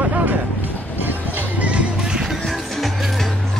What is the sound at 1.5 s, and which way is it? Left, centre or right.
Music, right.